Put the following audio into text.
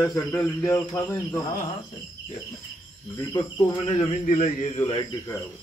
Central India था ना इनका। हाँ सर। दीपक को मैंने जमीन दिलाई, ये जो लाइट दिख रहा है वो।